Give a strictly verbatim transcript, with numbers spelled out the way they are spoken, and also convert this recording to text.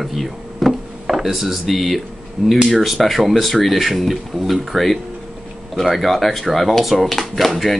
Of you. This is the New Year Special Mystery Edition Loot Crate that I got extra. I've also got a January.